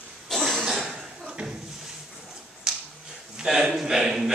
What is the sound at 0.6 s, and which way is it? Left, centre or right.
Chuckle, centre.